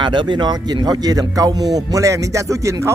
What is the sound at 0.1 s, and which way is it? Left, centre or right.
A man's voice, right.